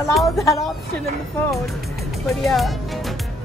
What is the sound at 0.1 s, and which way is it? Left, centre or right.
Speech, centre.